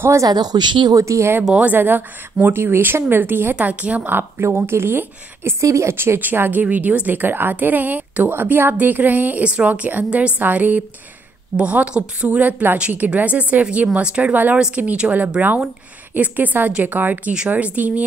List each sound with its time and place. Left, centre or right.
0.2 s speech: right
0.9 s speech: right
1.5 s a woman's voice: right
5.6 s a woman's voice: right